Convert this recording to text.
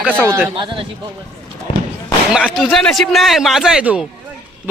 कसा होतोय? माझं नशीब. तुझं नशीब नाही, माझा आहे तो.